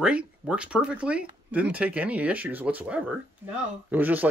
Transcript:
Great, works perfectly. Didn't take any issues whatsoever. No. It was just like.